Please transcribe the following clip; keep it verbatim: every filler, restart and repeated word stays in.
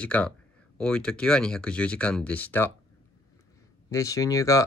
じかん、多い時はにひゃくじゅうじかんでした。で、収入が